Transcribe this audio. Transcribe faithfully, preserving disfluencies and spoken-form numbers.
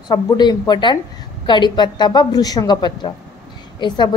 ସବୁଠୁ ଇମ୍ପୋର୍ଟାଣ୍ଟ କଡ଼ି ପତ୍ତା ବା ଭୃସଙ୍ଗ ପତ୍ର। ଏସବୁ।